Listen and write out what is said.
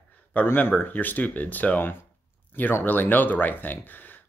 But remember, you're stupid, so you don't really know the right thing.